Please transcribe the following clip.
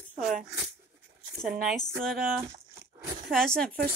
It's a nice little present for